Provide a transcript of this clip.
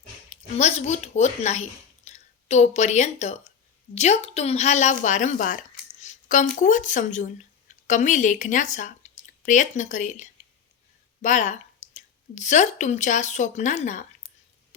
मजबूत होत नाही, तोपर्यंत जग तुम्हाला वारंवार कमकुवत समजून कमी लेखण्याचा प्रयत्न करेल. बाळा, जर तुमच्या स्वप्नांना.